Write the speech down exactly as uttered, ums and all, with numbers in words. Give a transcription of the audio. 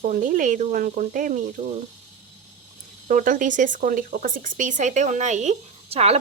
లేదు అనుకుంటే మీరు టోటల్ తీసేసుకోండి. ఒక సిక్స్ పీస్ అయితే ఉన్నాయి. చాలా.